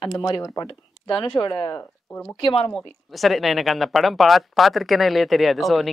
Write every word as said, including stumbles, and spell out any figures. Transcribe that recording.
அந்த மாதிரி ஒரு பாட்டு, தனுஷோட ஒரு முக்கியமான மூவி. சரி, நான் எனக்கு அந்த படம் பாத் பார்த்துருக்கேனா இல்லையே தெரியாது. ஸோ.